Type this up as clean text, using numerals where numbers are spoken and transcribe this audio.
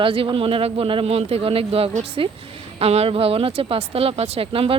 জীবন মনে রাখবো, ওনার মন থেকে অনেক দোয়া করছি। আমার ভবন হচ্ছে পাঁচতলা 501 নাম্বার।